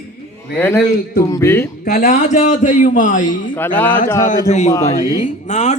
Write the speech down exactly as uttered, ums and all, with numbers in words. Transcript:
വേനൽ തുമ്പി കലാജാഥയുമായി കലാജാഥയുമായി നാട്.